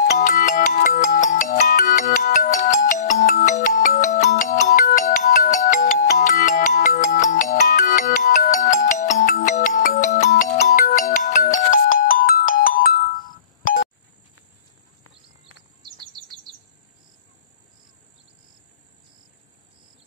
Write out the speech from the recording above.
(no speech)